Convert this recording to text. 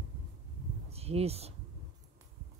Jeez.